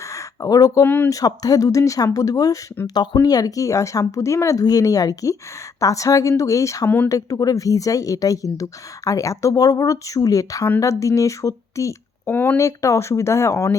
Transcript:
ওরকম সপ্তাহে দুদিন শ্যাম্পু দিব, তখনই আর কি শ্যাম্পু দিয়ে মানে ধুয়ে নিই আর কি। তাছাড়া কিন্তু এই সামনটা একটু করে ভিজাই, এটাই কিন্তু। আর এত বড় বড় চুলে ঠান্ডার দিনে সত্যি অনেকটা অসুবিধা হয়, অনেক।